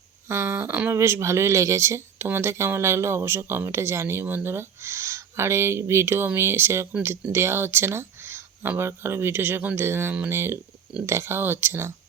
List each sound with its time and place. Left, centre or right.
0.3 s speech: right